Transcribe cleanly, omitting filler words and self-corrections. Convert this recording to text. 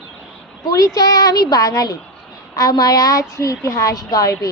পরিচয় আমি বাঙালি, আমার আছে ইতিহাস গর্বে।